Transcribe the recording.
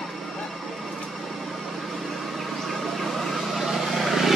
(no speech)